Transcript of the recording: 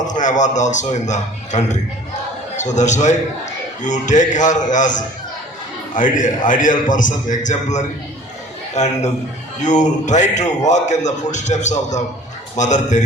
Award also in the country. So that's why you take her as ideal person, exemplary, and you try to walk in the footsteps of the Mother Teresa.